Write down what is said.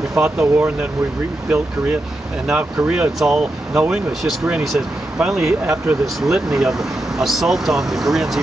We fought the war and then we rebuilt Korea, and now Korea, it's all no English, just Korean. He says, finally, after this litany of assault on the Koreans, he